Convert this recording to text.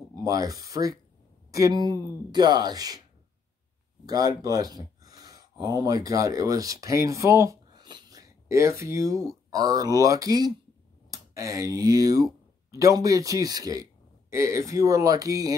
My freaking gosh. God bless me. Oh my God, it was painful. If you are lucky and you don't be a cheapskate. If you are lucky.